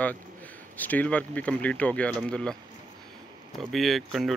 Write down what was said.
Steel work भी complete हो गया अल्हम्दुलिल्लाह। तो अभी ये कंडो।